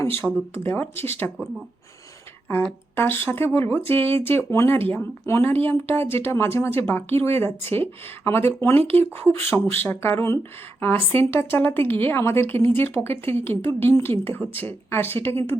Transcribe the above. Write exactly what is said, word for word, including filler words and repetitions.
আমি সদুত্তর দেওয়ার চেষ্টা করব। আর তার সাথে বলবো যে এই যে অনারিয়াম, অনারিয়ামটা যেটা মাঝে মাঝে বাকি রয়ে যাচ্ছে, আমাদের অনেকের খুব সমস্যা, কারণ সেন্টার চালাতে গিয়ে আমাদেরকে নিজের পকেট থেকে কিন্তু ডিম কিনতে হচ্ছে, আর সেটা কিন্তু।